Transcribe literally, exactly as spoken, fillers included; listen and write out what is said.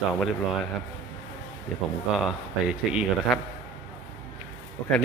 จองไว้เรียบร้อยนะครับ เดี๋ยวผมก็ไปเช็คอินกันนะครับ โอเค.